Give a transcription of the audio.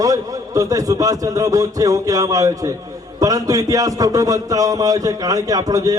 હોય તો તે સુભાષચંદ્ર બોઝ છે એવું કહેવામાં આવે છે. પરંતુ ઇતિહાસ ખોટો બતાવવામાં આવે છે, કારણ કે આપણો જે